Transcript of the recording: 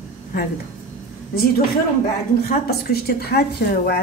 هكذا نزيدو خير ومن بعد نخاف parce que شتيطحات.